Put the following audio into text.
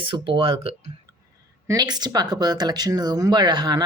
சூப்பராக இருக்குது. நெக்ஸ்ட் பார்க்க போகிற கலெக்ஷன் ரொம்ப அழகான.